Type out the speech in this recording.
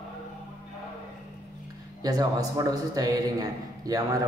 जैसे hotspot versus tearing है, ये हमारा।